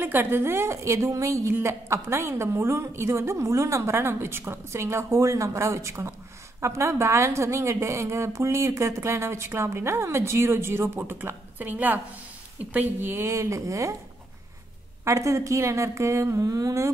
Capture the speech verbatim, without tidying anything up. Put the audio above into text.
ஏழுக்கு அடுத்தது எதுவுமே இல்லை அப்படின்னா இந்த முழு இது வந்து முழு நம்பராக நம்ம வச்சுக்கணும். சரிங்களா? ஹோல் நம்பராக வச்சுக்கணும். அப்படின்னா பேலன்ஸ் வந்து இங்கே இங்கே புள்ளி இருக்கிறதுக்குலாம் என்ன வச்சுக்கலாம் அப்படின்னா நம்ம ஜீரோ ஜீரோ போட்டுக்கலாம். சரிங்களா? இப்போ ஏழு அடுத்தது கீழே என்ன இருக்குது? மூணு.